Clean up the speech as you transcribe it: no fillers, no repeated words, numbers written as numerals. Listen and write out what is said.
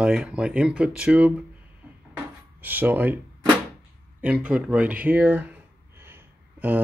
My input tube. So I input right here.